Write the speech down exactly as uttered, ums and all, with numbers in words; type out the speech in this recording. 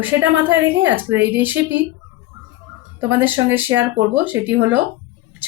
সেটা মাথায় রেখে আজকের এই রেসিপি তোমাদের সঙ্গে শেয়ার করব। সেটি হলো।